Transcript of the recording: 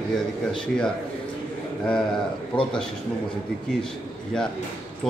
Διαδικασία πρότασης νομοθετικής για το